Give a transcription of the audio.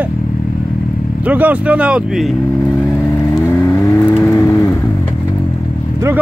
W drugą stronę odbij. W drugą.